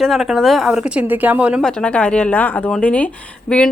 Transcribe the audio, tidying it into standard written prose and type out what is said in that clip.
നടക്കുന്നത് അവർക്ക് ചിന്തിക്കാൻ പോലും പറ്റണ കാര്യമല്ല. അതുകൊണ്ട് ഇനി വീണ്ടും.